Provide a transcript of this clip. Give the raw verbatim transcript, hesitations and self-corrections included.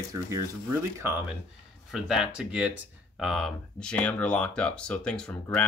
Through here is really common for that to get um, jammed or locked up. So things from